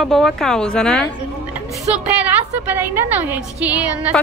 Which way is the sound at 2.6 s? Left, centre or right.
Centre.